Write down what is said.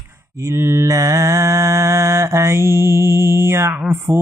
Illa an ya'fu.